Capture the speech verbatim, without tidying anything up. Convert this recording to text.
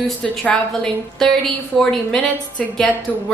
Used to traveling thirty, forty minutes to get to work.